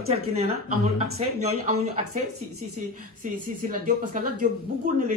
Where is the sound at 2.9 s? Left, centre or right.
Right.